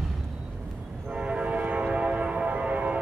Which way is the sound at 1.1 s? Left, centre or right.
Centre.